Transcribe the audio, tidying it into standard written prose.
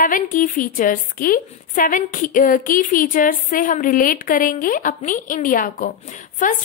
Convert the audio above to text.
7 की फीचर्स की। 7 की फीचर्स से हम रिलेट करेंगे अपनी इंडिया को। फर्स्ट।